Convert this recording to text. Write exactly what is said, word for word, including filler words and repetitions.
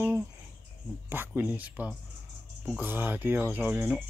Pas connu, c'est pas pour gratter ça bien non.